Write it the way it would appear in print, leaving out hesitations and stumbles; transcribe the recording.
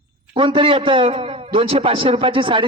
कोणतरी येतं, 200-500 रुपयाची साडी.